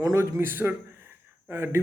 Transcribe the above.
Manoj মিশ্রর।